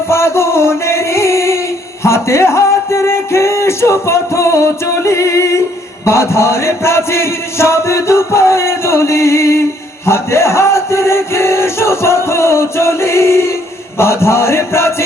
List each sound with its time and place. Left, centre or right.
0.1 s music: left
2.0 s a sound: left
6.1 s chant: left